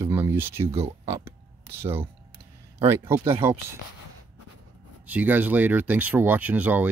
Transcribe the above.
Of them I'm used to go up. So, all right, hope that helps. See you guys later. Thanks for watching as always.